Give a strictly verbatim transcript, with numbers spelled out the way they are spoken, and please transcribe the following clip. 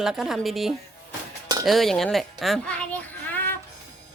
แล้วก็ทำดีๆ เออ อย่างนั้นแหละอ่ะ สวัสดีครับ